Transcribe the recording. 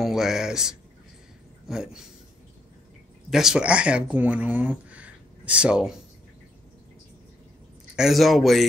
Last. But that's what I have going on. So, as always.